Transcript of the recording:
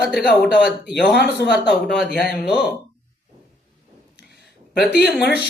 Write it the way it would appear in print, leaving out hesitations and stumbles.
పత్రిక యోహాను సువార్త 1వ అధ్యాయంలో ప్రతి మనుష్య.